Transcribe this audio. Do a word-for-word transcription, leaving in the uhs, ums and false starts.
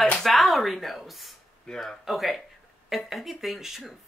But Valerie knows. Yeah. Okay. If anything, shouldn't